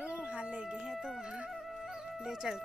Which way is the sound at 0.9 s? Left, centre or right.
Centre.